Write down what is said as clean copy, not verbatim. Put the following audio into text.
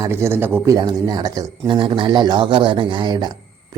അടിച്ചതിന്റെ കുപ്പിയിലാണ് നിന്നെ അടച്ചത്. ഇനി നിനക്ക് നല്ല ലോക്കർ തന്നെ ഞാൻ ഇടാം.